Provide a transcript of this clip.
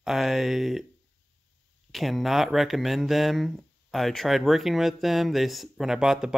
I cannot recommend them. I tried working with them. When I bought the